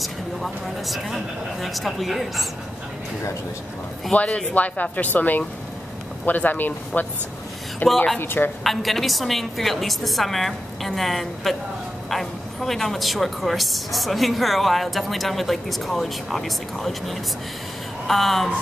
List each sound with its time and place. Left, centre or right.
0.0 s speech: centre
4.1 s speech: centre; by 8.5 s left
8.6 s speech: centre